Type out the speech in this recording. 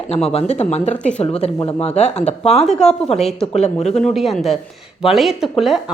நம்ம வந்து இந்த மந்திரத்தை சொல்வதன் மூலமாக அந்த பாதுகாப்பு வளையத்துக்குள்ளே, முருகனுடைய அந்த வளையத்துக்குள்ளே.